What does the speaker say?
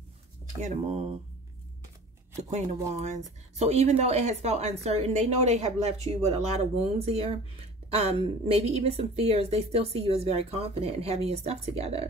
Yeah, the Moon, the Queen of Wands. So even though it has felt uncertain, they know they have left you with a lot of wounds here. Maybe even some fears. They still see you as very confident and having your stuff together.